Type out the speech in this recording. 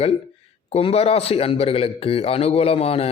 கும்பராசி அன்பர்களுக்கு அனுகூலமான.